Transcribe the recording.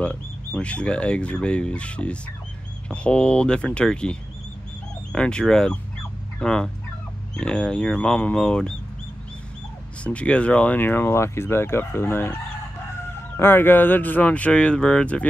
But when she's got eggs or babies, she's a whole different turkey. Aren't you, Red? Huh? Yeah, you're in mama mode. Since you guys are all in here, I'm gonna lock these back up for the night. Alright guys, I just want to show you the birds. If you